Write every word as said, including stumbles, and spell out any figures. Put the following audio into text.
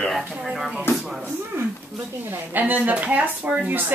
Back in her normal swaddle. Mm. Looking at And then the password you said.